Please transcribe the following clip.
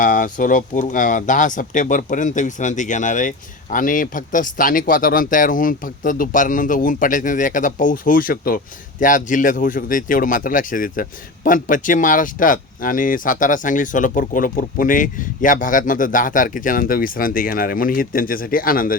सोलापूर 10 सप्टेंबरपर्यंत विश्रांती घेणार आहे आणि फक्त स्थानिक वातावरण तयार होऊन फक्त दुपारनंतर ऊन पडल्यानंतर एखादा पाऊस होऊ शकतो, त्या जिल्ह्यात होऊ शकतो, तेवढं मात्र लक्षात द्यायचं. पण पश्चिम महाराष्ट्रात आणि सातारा, सांगली, सोलापूर, कोल्हापूर, पुणे या भागात मात्र 10 तारखेच्या नंतर विश्रांती घेणार आहे, म्हणून ही त्यांच्यासाठी आनंदाची.